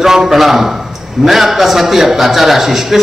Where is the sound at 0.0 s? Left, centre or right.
Centre.